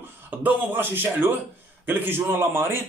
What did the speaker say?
الضوء ما بغاش يشعلوه، قال لك يجونا la marine.